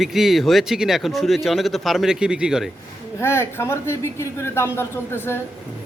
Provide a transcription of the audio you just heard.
বিক্রি হয়েছে কিনা এখন শুরু হয়েছে? অনেকে তো ফার্মে রেখে বিক্রি করে। হ্যাঁ, খামার থেকে বিক্রি করে দাম দর চলতেছে।